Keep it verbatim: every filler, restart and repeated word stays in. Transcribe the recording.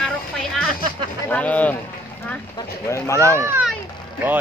Arok pay ah. Wen. Wen, Manong.